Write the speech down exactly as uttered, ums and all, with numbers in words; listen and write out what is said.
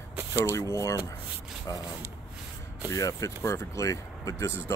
Totally warm. Um, so yeah, it fits perfectly, but this is